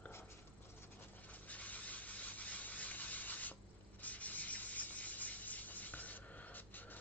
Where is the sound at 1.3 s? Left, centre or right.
Left.